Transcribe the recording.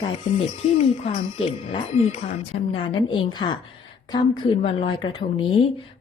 ลายเป็นเด็กที่มีความเก่งและมีความชำนาญนั่นเองค่ะค่ำคืนวันลอยกระทงนี้